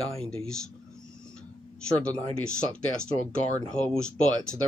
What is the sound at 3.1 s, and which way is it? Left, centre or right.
Speech, centre.